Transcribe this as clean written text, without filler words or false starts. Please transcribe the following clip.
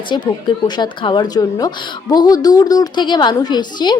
ভোগের প্রসাদ খাওয়ার জন্য। বহু দূর দূর থেকে মানুষ এসছে।